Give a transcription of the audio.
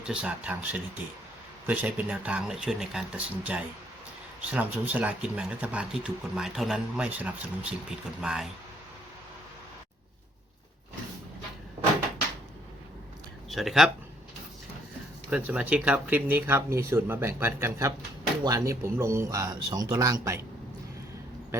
ศาสตร์ทางสถิติ เพื่อใช้เป็นแนวทางและช่วยในการตัดสินใจ สนับสนุนสลากกินแบ่งรัฐบาลที่ถูกกฎหมายเท่านั้นไม่สนับสนุนสิ่งผิดกฎหมาย สวัสดีครับ เพื่อนสมาชิกครับคลิปนี้ครับมีสูตรมาแบ่งปันกันครับเมื่อวานนี้ผมลงสองตัวล่างไป